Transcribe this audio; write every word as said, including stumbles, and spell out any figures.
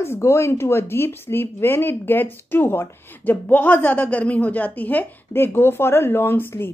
Go into a deep sleep when it gets too hot. जब बहुत ज़्यादा गर्मी हो जाती है, they go for a long sleep.